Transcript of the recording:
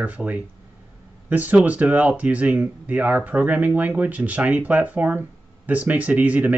Carefully. This tool was developed using the R programming language and Shiny platform. This makes it easy to make